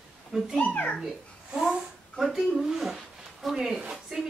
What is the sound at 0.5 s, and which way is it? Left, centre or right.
Speech, left.